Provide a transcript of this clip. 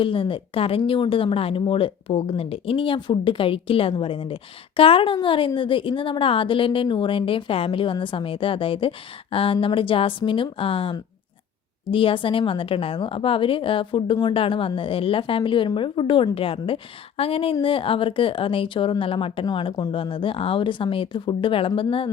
നിന്ന് കരഞ്ഞുകൊണ്ട് നമ്മുടെ അനുമോള് പോകുന്നുണ്ട്. ഇനി ഞാൻ ഫുഡ് കഴിക്കില്ല എന്ന് പറയുന്നുണ്ട്. കാരണം എന്ന് പറയുന്നത് ഇന്ന് നമ്മുടെ ആദിലേന്റെയും നൂറേന്റെയും ഫാമിലി വന്ന സമയത്ത്, അതായത് നമ്മുടെ ജാസ്മിനും ദിയാസനയും വന്നിട്ടുണ്ടായിരുന്നു. അപ്പോൾ അവർ ഫുഡും കൊണ്ടാണ് വന്നത്. എല്ലാ ഫാമിലി വരുമ്പോഴും ഫുഡ് കൊണ്ടുവരാറുണ്ട്. അങ്ങനെ ഇന്ന് അവർക്ക് നെയ്ച്ചോറും നല്ല മട്ടനുമാണ് കൊണ്ടുവന്നത്. ആ ഒരു സമയത്ത് ഫുഡ് വിളമ്പുന്ന